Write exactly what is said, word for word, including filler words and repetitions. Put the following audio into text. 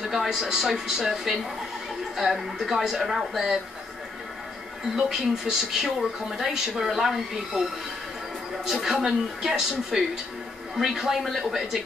The guys that are sofa surfing, um, the guys that are out there looking for secure accommodation, we're allowing people to come and get some food, reclaim a little bit of dignity.